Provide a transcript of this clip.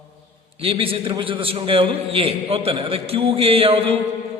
ABC ತ್ರಿಭುಜದ ಶೃಂಗ ಯಾವುದು? ಎ, ಹೌದಾನೆ? ಅದೇ ಕ್ಯೂಗೆ ಯಾವುದು?